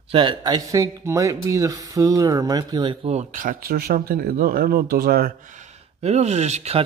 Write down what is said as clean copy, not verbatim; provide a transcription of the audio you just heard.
that I think might be the food or might be like little cuts or something. I don't know what those are. Maybe those are just cuts.